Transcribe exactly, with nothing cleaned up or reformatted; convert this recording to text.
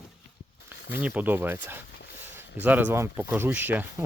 Мені подобається. І зараз вам покажу ще. Ну,